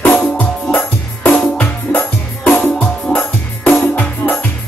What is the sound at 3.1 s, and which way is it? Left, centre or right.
Music, left.